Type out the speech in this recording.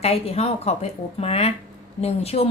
ไก่ที่เฮาเข้าไปอบมา 1 ชั่ว